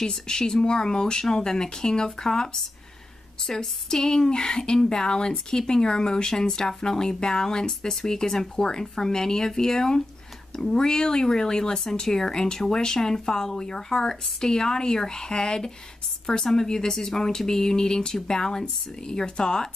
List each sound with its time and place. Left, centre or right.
0.0 s speech: centre